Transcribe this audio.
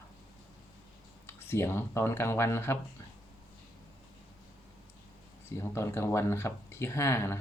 เสียงตอนกลางวันนะครับ เสียงตอนกลางวันนะครับที่5นะ